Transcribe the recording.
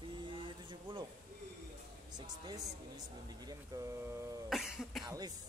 Di 70 60s ini sebelum dikirim ke Alif.